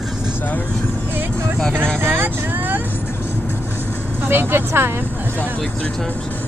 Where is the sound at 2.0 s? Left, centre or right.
Right.